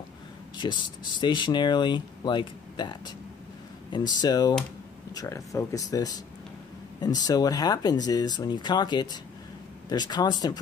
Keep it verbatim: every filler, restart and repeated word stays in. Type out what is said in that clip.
Just stationarily like that. And so, try to focus this. And so what happens is when you cock it, there's constant